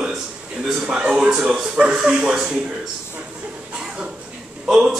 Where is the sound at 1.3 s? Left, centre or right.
Centre.